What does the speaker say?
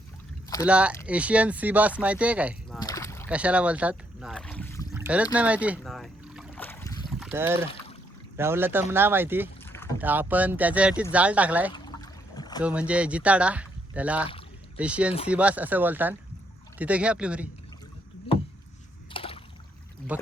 तुला एशियन सीबास माहिती आहे काय? नाही. कशाला बोलतात? नाही. खरंच नाही माहिती? नाही. तर राहुलला तर ना माहिती, तर आपण त्याच्यासाठी जाळ टाकलाय, तो म्हणजे जिताडा, त्याला एशियन सीबास असं बोलतात. तिथे घे आपली होरी बघ.